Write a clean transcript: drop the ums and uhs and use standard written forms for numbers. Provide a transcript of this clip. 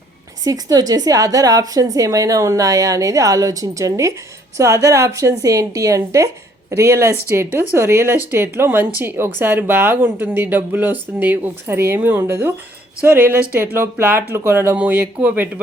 Sixth వచ్చేసి other options ఏమైనా ఉన్నాయా అనేది ఆలోచించండి. So other options ఏంటి అంటే real estate. So real ఎస్టేట్లో మంచి ఒకసారి బాగుంటుంది, డబ్బులు వస్తుంది, ఒకసారి ఏమీ ఉండదు. సో రియల్ ఎస్టేట్లో ప్లాట్లు కొనడము, ఎక్కువ పెట్టుబడి.